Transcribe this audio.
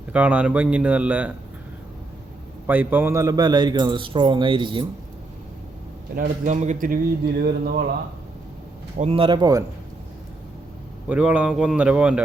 കാണാനും ഭംഗിയുണ്ട്. നല്ല പൈപ്പാകുമ്പോൾ നല്ല ബലമായിരിക്കും, നല്ല സ്ട്രോങ് ആയിരിക്കും. പിന്നെ അടുത്ത് നമുക്ക് ഇത്തിരി വീതിയിൽ വരുന്ന വള 1.5 പവൻ. ഒരു വള നമുക്ക് 1.5 പവന്റെ.